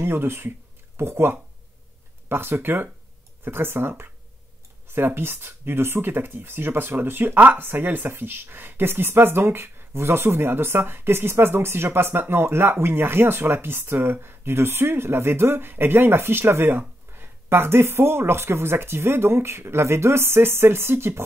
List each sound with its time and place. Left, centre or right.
0.0 s speech: right